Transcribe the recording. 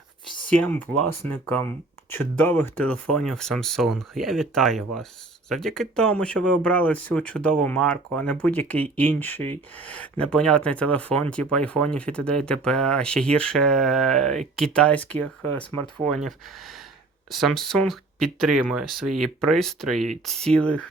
Всім власникам чудових телефонів Samsung, я вітаю вас. Завдяки тому, що ви обрали цю чудову марку, а не будь-який інший непонятний телефон, типу айфонів і т.д. і т.п., а ще гірше китайських смартфонів. Samsung підтримує свої пристрої цілих.